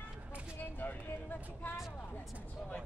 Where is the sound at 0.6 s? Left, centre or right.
Left.